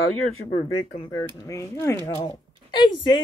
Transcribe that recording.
You're super big compared to me. I know. Hey,